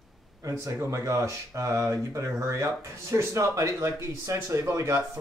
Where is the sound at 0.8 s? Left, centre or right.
Right.